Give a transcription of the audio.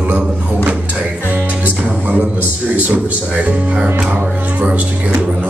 Love and hold it tight. To discount my love is serious oversight. Higher power has brought us together. I know.